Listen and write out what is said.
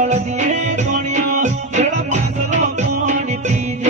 હળદીએ તોણિયો જળ માસલો કોણી પીજો.